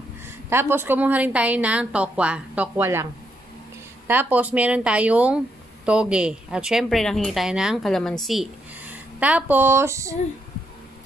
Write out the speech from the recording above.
Tapos, kumuha rin tayo ng tokwa. Tokwa lang. Tapos, meron tayong toge. At syempre, nanghingi tayo ng kalamansi. Tapos,